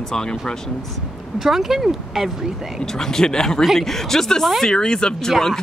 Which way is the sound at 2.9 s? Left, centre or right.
Centre.